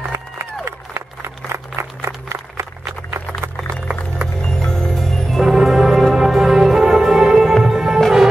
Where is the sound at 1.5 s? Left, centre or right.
Right.